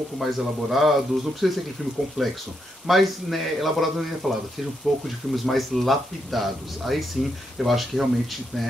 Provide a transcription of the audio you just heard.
Mais elaborados, não precisa ser aquele filme complexo, mas, né, elaborado não é a palavra, seja um pouco de filmes mais lapidados. Aí sim, eu acho que realmente, né,